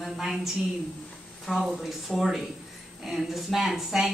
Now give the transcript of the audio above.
19, probably 40, and this man sang.